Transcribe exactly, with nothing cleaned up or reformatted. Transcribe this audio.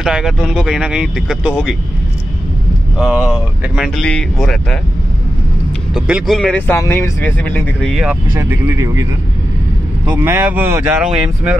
आएगा तो उनको कहीं ना कहीं दिक्कत तो होगी, एक मेंटली वो रहता है। तो बिल्कुल मेरे सामने ही C B S E building दिख रही है, आपको शायद दिख नहीं रही होगी इधर। तो मैं अब जा रहा हूँ एम्स में।